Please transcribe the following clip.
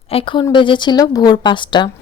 এখন বেজেছিল ভোর 5টা।